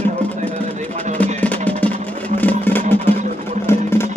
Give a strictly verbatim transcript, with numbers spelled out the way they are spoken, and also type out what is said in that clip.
ಹೋಗ್ತಾ ಇದ್ದಾರೆ, ದಯಮಾಡಿ ಅವರಿಗೆ ಅವಕಾಶವನ್ನು ಕೊಡ್ತಾ ಇದ್ದೀವಿ.